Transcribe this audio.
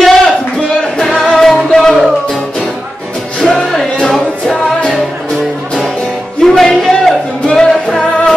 Nothing but a hound dog, crying all the time. You ain't nothing but a hound.